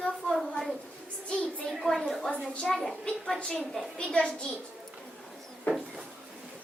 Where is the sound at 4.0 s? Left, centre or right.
Centre.